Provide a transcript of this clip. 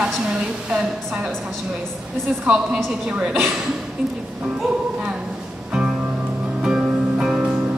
Catch and Release. Sorry, that was Catch and Release. This is called Can I Take Your Word? Thank you.